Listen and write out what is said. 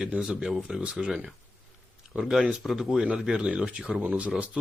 Jednym z objawów tego schorzenia. Organizm produkuje nadmierne ilości hormonu wzrostu.